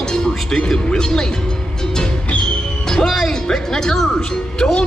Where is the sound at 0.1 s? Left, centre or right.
Centre.